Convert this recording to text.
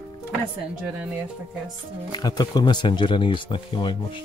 Messengeren értekeztünk. Hát akkor Messengeren írsz neki majd most.